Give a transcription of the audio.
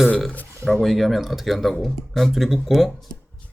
라고 얘기하면 어떻게 한다고? 그냥 둘이 붙고.